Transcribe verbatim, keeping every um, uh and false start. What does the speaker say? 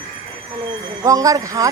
মানে গঙ্গার ঘাট।